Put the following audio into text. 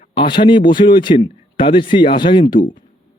আশা নিয়ে বসে রয়েছেন, তাদের সেই আশা কিন্তু।